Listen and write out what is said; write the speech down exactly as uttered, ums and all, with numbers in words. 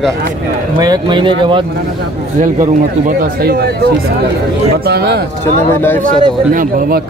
मैं एक महीने के बाद सेल करूंगा, तू बता सही बता ना। चलो भाई लाइव सौदा हो रहा है। ना बाबा।